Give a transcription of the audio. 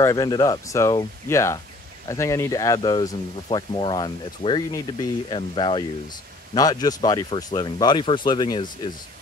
I've ended up. So yeah, I think I need to add those and reflect more on it's where you need to be and values, not just body first living. Body first living is